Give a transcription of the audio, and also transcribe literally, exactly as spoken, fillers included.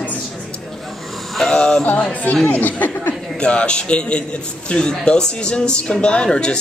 Um, ooh, gosh, it, it, it, through the, both seasons combined, or just.